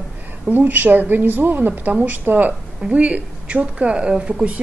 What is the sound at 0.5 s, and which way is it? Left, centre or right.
A woman's voice, right.